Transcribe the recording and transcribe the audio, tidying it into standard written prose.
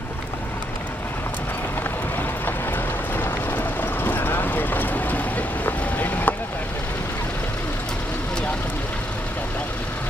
आराम से।